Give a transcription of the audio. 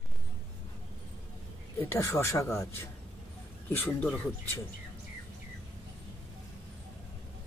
এটা শশা গাছ, কি সুন্দর হচ্ছে।